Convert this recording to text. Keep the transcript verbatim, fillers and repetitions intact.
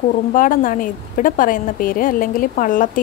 കുറുമ്പാടെന്നാണ് ഇവിടെ പറയുന്ന പേര്, അല്ലെങ്കിൽ പള്ളത്തി.